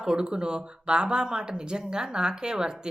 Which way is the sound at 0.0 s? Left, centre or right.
Right.